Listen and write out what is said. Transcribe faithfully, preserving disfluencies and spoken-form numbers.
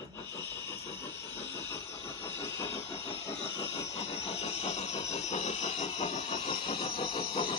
(no speech)